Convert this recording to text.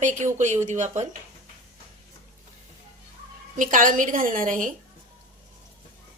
पैकी उकळी येऊ देऊ आपण. मी काळं मीठ घालणार आहे.